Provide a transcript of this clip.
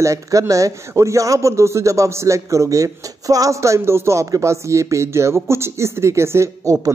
Select करना है। और यहाँ पर दोस्तों जब आप सिलेक्ट करोगे फर्स्ट टाइम दोस्तों आपके पास ये पेज जो है वो कुछ इस तरीके से ओपन।